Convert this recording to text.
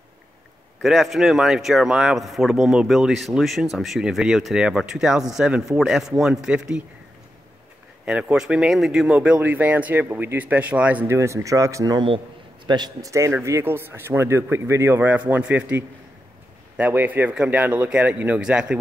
Good afternoon, my name is Jeremiah with Affordable Mobility Solutions. I'm shooting a video today of our 2007 Ford F-150. And of course, we mainly do mobility vans here, but we do specialize in doing some trucks and normal special standard vehicles. I just want to do a quick video of our F-150. That way, if you ever come down to look at it, you know exactly